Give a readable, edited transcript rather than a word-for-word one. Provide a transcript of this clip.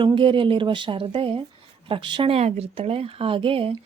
ಶೃಂಗೇರಿಯಲ್ಲಿರುವ ಶಾರದೆ ರಕ್ಷಣೆ ಆಗಿರ್ತಾಳೆ. ಹಾಗೆ.